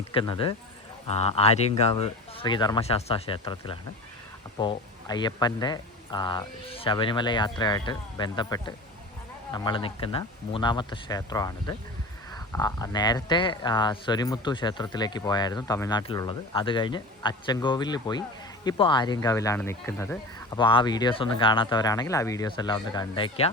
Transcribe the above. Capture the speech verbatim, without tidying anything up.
നിൽക്കുന്നത് ആര്യങ്കാവ് ശ്രീ ധർമ്മശാസ്താ ക്ഷേത്രത്തിലാണ്. അപ്പോൾ അയ്യപ്പന്റെ ശബരിമല യാത്രയായിട്ട് ബന്ധപ്പെട്ട് നമ്മൾ നിൽക്കുന്ന മൂന്നാമത്തെ ക്ഷേത്രമാണിത്. നേരത്തെ സൊരിമുത്തു ക്ഷേത്രത്തിലേക്ക് പോയായിരുന്നു തമിഴ്നാട്ടിലുള്ളത്. അത് കഴിഞ്ഞ് അച്ചൻകോവിലിൽ പോയി, ഇപ്പോൾ ആര്യങ്കാവിലാണ് നിൽക്കുന്നത്. അപ്പോൾ ആ വീഡിയോസൊന്നും കാണാത്തവരാണെങ്കിൽ ആ വീഡിയോസ് എല്ലാം ഒന്ന് കണ്ടേക്കാം.